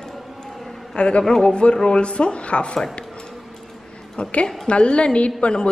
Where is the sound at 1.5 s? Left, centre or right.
Left.